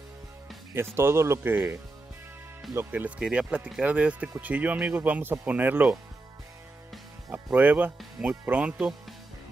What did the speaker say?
Es todo lo que les quería platicar de este cuchillo, amigos. Vamos a ponerlo a prueba muy pronto.